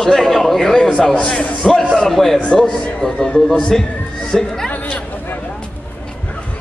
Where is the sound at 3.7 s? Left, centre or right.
Centre.